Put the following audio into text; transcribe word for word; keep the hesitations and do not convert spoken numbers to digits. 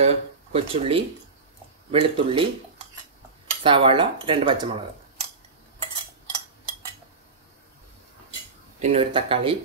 കൊച്ചുള്ളി, വെളുത്തുള്ളി, സവാള, രണ്ട് പച്ചമുളക്, പിന്നെ ഒരു തക്കാളി.